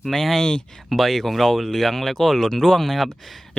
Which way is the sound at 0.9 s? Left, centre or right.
Centre.